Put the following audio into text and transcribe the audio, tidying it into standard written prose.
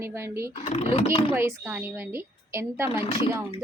కానివ్వండి, looking wise కానివ్వండి, ఎంత మంచిగా ఉందో.